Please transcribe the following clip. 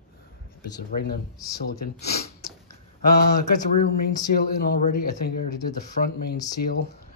Bits of random silicon. Got the rear main seal in already. I think I already did the front main seal.